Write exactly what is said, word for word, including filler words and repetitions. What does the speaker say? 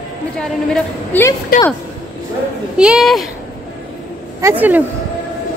बेचारे ने मेरा लिफ्ट ये चलो।